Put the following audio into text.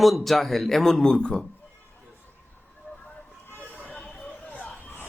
এমন জাহেল, এমন মূর্খ।